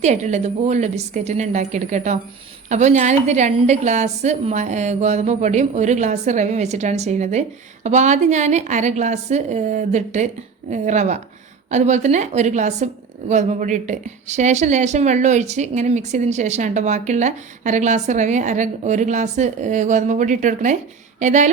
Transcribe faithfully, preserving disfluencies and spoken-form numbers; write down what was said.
ആയിട്ടുള്ള ഇതുപോലുള്ള ബിസ്ക്കറ്റിനെ ഉണ്ടാക്കിയെടുക്കുക കേട്ടോ. അപ്പോൾ ഞാനിത് രണ്ട് ഗ്ലാസ് ഗോതമ്പ് പൊടിയും ഒരു ഗ്ലാസ് റവയും വെച്ചിട്ടാണ് ചെയ്യുന്നത്. അപ്പോൾ ആദ്യം ഞാൻ അര ഗ്ലാസ് ഇതിട്ട് റവ, അതുപോലെ തന്നെ ഒരു ഗ്ലാസ് ഗോതമ്പ് പൊടി ഇട്ട് ശേഷം ലേശം വെള്ളം ഒഴിച്ച് ഇങ്ങനെ മിക്സ് ചെയ്തതിന് ശേഷമാണ് കേട്ടോ ബാക്കിയുള്ള അര ഗ്ലാസ് റവയും അര ഒരു ഗ്ലാസ് ഗോതമ്പ് പൊടി ഇട്ട് കൊടുക്കണേ. ഏതായാലും.